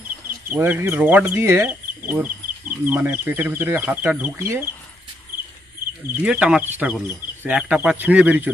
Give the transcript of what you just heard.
ওরা কি রড দিয়ে ওর মানে পেটের ভিতরে হাতটা ঢুকিয়ে দিয়ে টানার চেষ্টা করলো, সে একটা পা ছিঁড়ে বেরিয়ে চলে।